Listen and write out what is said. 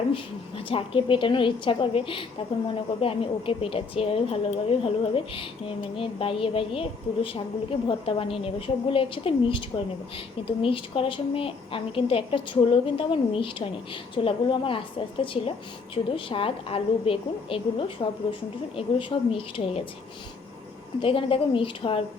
যাকে পেটানোর ইচ্ছা করবে তখন মনে করবে আমি ওকে পেটাচ্ছি। এভাবে ভালোভাবে ভালোভাবে মানে বাড়িয়ে বাড়িয়ে পুরো শাকগুলোকে ভর্তা বানিয়ে নেবো, সবগুলো একসাথে মিক্সড করে নেবো। কিন্তু মিক্সড করার সময় আমি কিন্তু একটা ছোলাও কিন্তু আমার মিক্সড হয়নি, ছোলাগুলো আমার আস্তে আস্তে ছিল, শুধু শাক, আলু, বেগুন এগুলো সব, রসুন টসুন এগুলো সব মিক্সড হয়ে গেছে। তো এখানে দেখো মিক্সড হওয়ার।